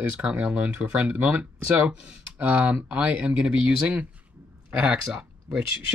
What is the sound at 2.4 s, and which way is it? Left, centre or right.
Speech, right.